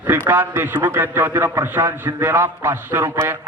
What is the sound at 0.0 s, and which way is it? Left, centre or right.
A man's voice, right.